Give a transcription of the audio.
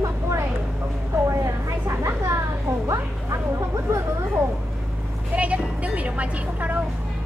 Mà cô này hay xả rác ra khổ quá, ăn uống không vứt luôn xuống hồ. Cái này chắc tiêu hủy được mà chị, không sao đâu.